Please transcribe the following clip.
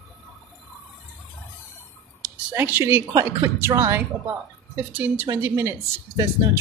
It's actually quite a quick drive, about 15-20 minutes if there's no